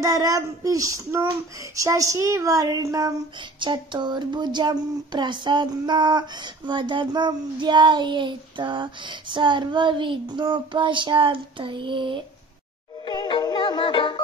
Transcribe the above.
विष्णुं शशिवर्णं चतुर्भुजं प्रसन्न वदनं ध्यायेत सर्वविघ्नोपशान्तये।